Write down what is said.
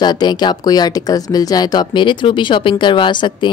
चाहते हैं कि आपको ये आर्टिकल्स मिल जाएं तो आप मेरे थ्रू भी शॉपिंग करवा सकते हैं।